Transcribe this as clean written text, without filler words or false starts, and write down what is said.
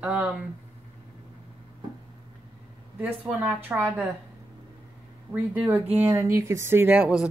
This one I tried to redo again, and you could see that was a